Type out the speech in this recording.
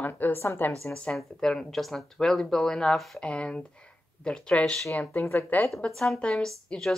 Sometimes in a sense that they're just not valuable enough and they're trashy and things like that, but sometimes